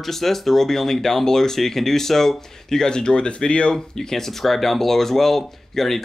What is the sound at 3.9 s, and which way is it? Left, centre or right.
Speech, centre.